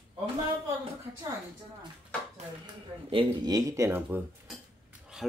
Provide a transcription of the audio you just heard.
엄마 아빠하고도 같이 안 있잖아. 자, 현장에. 애들이 얘기 때나 뭐.